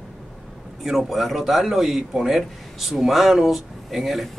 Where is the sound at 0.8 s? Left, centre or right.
Centre.